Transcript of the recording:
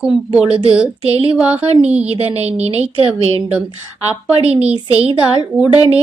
பொழுது தெளிவாக நீ இதனை நினைக்க வேண்டும். அப்படி நீ செய்தால் உடனே.